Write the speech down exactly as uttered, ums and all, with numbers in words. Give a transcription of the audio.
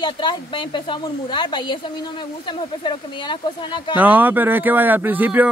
Y atrás empezó a murmurar, va, y eso a mí no me gusta, mejor prefiero que me digan las cosas en la cara. No, pero es que vaya, al principio.